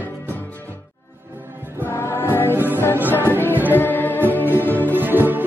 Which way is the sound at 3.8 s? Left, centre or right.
Left.